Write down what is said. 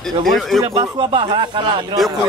Eu vou esculhambar sua barraca, ladrão.